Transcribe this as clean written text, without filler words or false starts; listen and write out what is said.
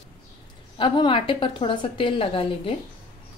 अब हम आटे पर थोड़ा सा तेल लगा लेंगे।